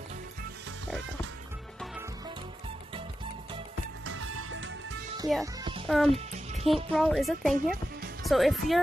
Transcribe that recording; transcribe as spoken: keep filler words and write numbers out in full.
There we go. Yeah, um, Paint Brawl is a thing here. So if you're